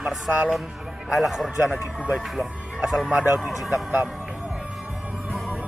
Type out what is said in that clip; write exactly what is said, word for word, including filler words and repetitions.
Marsalon ala korjana kiku baik tulang asal madau tu jitak tam.